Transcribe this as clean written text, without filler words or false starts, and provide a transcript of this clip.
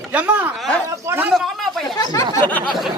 ஏம்மா? போடா மாமா பையன்.